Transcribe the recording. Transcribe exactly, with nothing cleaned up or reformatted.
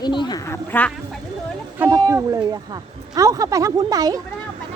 นี่หาพระ ท่านพระครูเลยอะค่ะ เอาเข้าไปทางพุ้นไหน